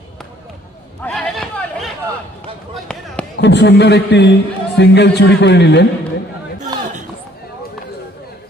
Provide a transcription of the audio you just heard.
খুব সুন্দর একটি সিঙ্গেল চুরি করে নিলেন।